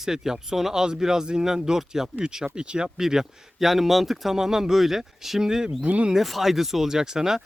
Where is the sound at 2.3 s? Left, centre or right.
Right.